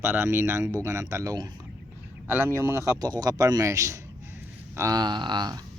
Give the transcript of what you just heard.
Parami ng bunga ng talong. Alam niyo mga kapwa ko ka-farmers,